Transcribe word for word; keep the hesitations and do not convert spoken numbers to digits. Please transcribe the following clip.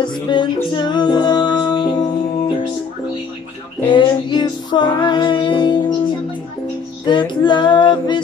It's been too long, and you find that love is.